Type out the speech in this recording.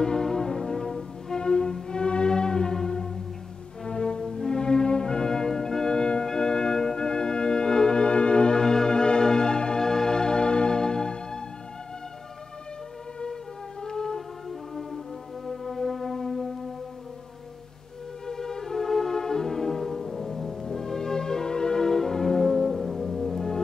(no speech)